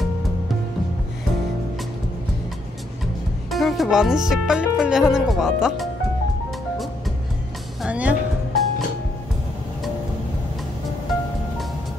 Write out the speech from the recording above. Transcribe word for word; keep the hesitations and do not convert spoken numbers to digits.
그렇게 많이씩 빨리빨리 하는 거 맞아? 아니야.